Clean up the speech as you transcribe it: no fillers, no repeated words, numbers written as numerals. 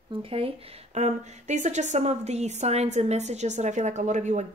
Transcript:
Okay, these are just some of the signs and messages that I feel like a lot of you are